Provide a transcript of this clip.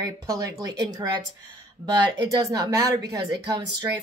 Politically incorrect, but it does not matter because it comes straight